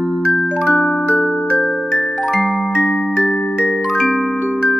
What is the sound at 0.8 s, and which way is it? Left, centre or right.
Music, left.